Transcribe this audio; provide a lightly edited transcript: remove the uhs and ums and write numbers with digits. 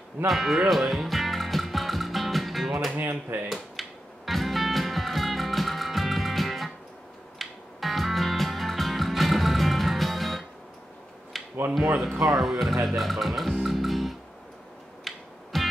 Not really. We want a hand pay. One more of the car, we would have had that bonus.